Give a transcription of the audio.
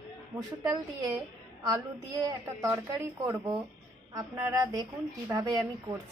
মুসুর ডাল দিয়ে আলু দিয়ে একটা তরকারি করব। আপনারা দেখুন কিভাবে আমি করছি।